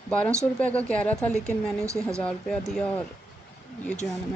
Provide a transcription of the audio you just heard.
1200 रुपये का कह रहा था, लेकिन मैंने उसे 1000 रुपया दिया और ये जो है ना।